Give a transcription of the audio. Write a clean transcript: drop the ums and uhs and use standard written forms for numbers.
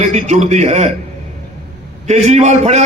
دی جڑدی ہے۔ کیجریوال پھڑیا۔